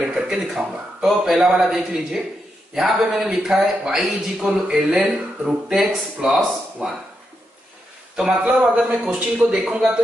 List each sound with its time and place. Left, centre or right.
0.0 s speech: centre
8.3 s speech: right